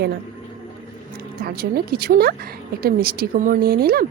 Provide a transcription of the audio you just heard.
না। তার জন্য কিছু না, একটা মিষ্টি কুমড়ো নিয়ে নিলাম।